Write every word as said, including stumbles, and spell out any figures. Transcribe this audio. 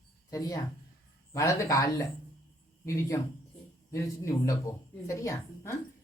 சரியா? வலது காலில் மிதிக்கணும். மிதிச்சுட்டு நீ உள்ளே போ. சரியா? ஆ.